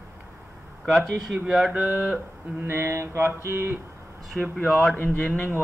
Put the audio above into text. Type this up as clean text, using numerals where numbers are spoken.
Karachi shipyard ने Karachi shipyard engineering.